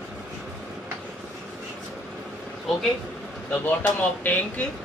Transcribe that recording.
Okay, the bottom of tank.